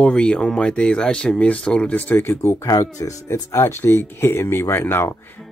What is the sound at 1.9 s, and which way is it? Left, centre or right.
Speech, left.